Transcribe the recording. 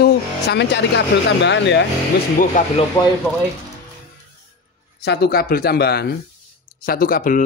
Sampean cari kabel tambahan ya. Wis mbuh kabel opo ya, pokoknya satu kabel tambahan, satu kabel.